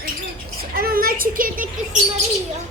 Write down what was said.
Ama onlar çekirdekli şunları yiyor.